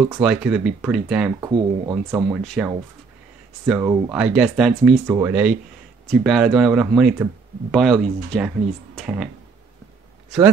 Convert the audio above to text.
Looks like it'd be pretty damn cool on someone's shelf. So I guess that's me sorted, eh? Too bad I don't have enough money to buy all these Japanese tat. So that's